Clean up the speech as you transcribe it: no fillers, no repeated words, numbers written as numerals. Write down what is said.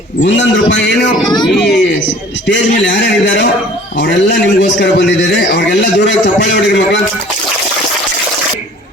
ಒಂದೊಂದು ರೂಪಾಯಿ ಏನು ಈ ಸ್ಟೇಜ್ ಮೇಲೆ ಯಾರ್ಯಾರು ಇದ್ದಾರೋ ಅವರೆಲ್ಲ ನಿಮ್ಗೋಸ್ಕರ ಬಂದಿದ್ದಾರೆ. ಅವ್ರಿಗೆಲ್ಲ ದೂರ ಚಪ್ಪಾಳೆ ಹೊಡಿರಿ ಮಕ್ಕಳ.